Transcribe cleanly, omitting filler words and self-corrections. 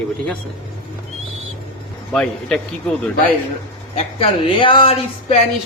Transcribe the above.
ঠিক আছে ভাই, এটা কি কবুতর? ভাই, একটা রেয়ার স্প্যানিশ।